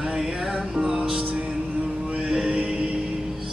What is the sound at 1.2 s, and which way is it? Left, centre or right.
Music, right.